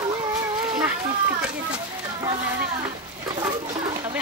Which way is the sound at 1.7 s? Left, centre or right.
Centre.